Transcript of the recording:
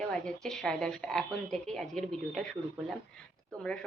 বাজে হচ্ছে 10:30। এখন থেকেই আজকের ভিডিওটা শুরু করলাম। তোমরা।